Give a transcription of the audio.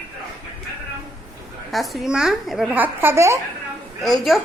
শাশুড়ি মা এবার ভাত খাবে। এই যে।